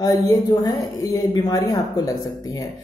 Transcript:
ये जो है ये बीमारियां आपको लग सकती हैं।